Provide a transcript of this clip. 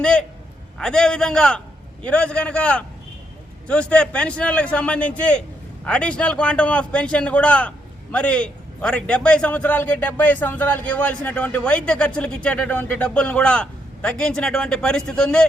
అదేవిధంగా ఈరోజు కనుక చూస్తే పెన్షనర్లకు సంబంధించి additional quantum of pension కూడా మరి వారికి 70 సంవత్సరాలకి 70 సంవత్సరాలకి ఇవ్వాల్సినటువంటి వైద్య ఖర్చులకు ఇచ్చేటటువంటి డబ్బులను కూడా తగ్గించినటువంటి పరిస్థితి ఉంది.